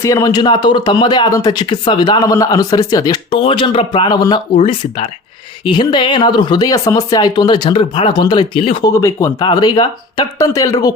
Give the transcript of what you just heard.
CN Manjunath ಅವರು ತಮ್ಮದೇ ಆದಂಥ ಚಿಕಿತ್ಸಾ ವಿಧಾನವನ್ನು ಅನುಸರಿಸಿ ಅದೆಷ್ಟೋ ಜನರ ಪ್ರಾಣವನ್ನು ಉರುಳಿಸಿದ್ದಾರೆ. ಈ ಹಿಂದೆ ಏನಾದರೂ ಹೃದಯ ಸಮಸ್ಯೆ ಆಯಿತು ಅಂದರೆ ಜನರಿಗೆ ಬಹಳ ಗೊಂದಲ ಇತ್ತು, ಎಲ್ಲಿಗೆ ಹೋಗಬೇಕು ಅಂತ. ಆದರೆ ಈಗ ತಟ್ಟಂತ ಎಲ್ರಿಗೂ.